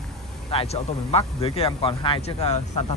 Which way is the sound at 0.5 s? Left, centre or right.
Centre.